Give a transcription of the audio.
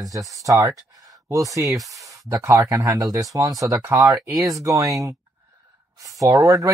Let's just start. We'll see if the car can handle this one. So the car is going forward right.